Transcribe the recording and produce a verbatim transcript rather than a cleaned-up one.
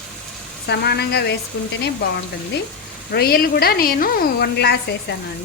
సమానంగా వేసుకుంటేనే బాగుంటుంది. రొయ్యలు కూడా నేను వన్ గ్లాస్ వేసానండి.